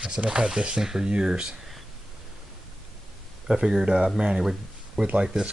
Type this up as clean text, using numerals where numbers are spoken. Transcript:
I said I've had this thing for years. I figured Manny would like this.